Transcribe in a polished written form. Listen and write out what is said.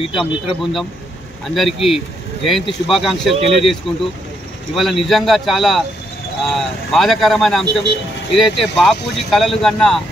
మిగతా మిత్ర బృందం అందరికీ జయంతి శుభాకాంక్షలు తెలియజేసుకుంటూ, ఇవాళ నిజంగా చాలా బాధాకరమైన అంశం ఏదైతే బాపూజీ కలలు కన్నా.